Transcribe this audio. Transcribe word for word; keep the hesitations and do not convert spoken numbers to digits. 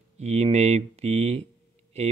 Ye may be